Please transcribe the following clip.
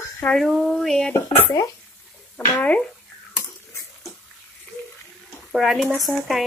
আৰু এয়া দেখিছে আমাৰ বৰালি মাছৰ।